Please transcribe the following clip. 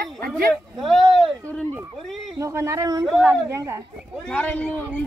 Noka Narayan. Narayan.